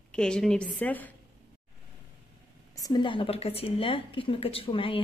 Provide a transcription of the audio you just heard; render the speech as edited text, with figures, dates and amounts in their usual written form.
كيعجبني بزاف. بسم الله على بركة الله. كيف ما كتشوفوا معايا.